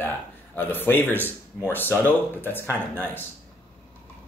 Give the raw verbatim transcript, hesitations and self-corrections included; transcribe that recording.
That. Uh, the flavor's more subtle, but that's kind of nice.